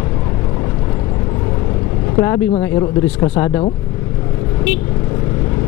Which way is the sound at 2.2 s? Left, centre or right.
Centre.